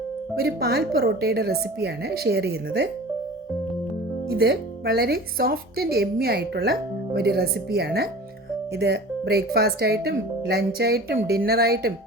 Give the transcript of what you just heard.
ഒരു പാൽ പൊറോട്ടയുടെ റെസിപ്പിയാണ് ഷെയർ ചെയ്യുന്നത്. ഇത് വളരെ സോഫ്റ്റ് ആൻഡ് യമ്മി ആയിട്ടുള്ള ഒരു റെസിപ്പിയാണ്. ഇത് ബ്രേക്ക്ഫാസ്റ്റായിട്ടും ലഞ്ചായിട്ടും ഡിന്നറായിട്ടും.